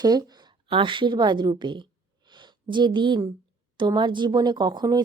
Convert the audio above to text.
আশীর্বাদ রূপে। যে দিন তোমার জীবনে কখনোই।